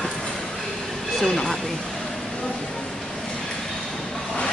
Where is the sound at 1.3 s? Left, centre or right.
Centre.